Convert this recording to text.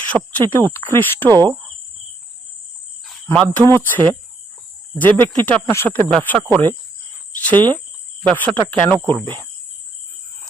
সবচেয়ে উৎকৃষ্ট মাধ্যম হচ্ছে যে ব্যক্তিটা আপনার সাথে ব্যবসা করে সে ব্যবসাটা কেন করবে।